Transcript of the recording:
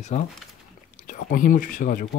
그래서 조금 힘을 주셔가지고.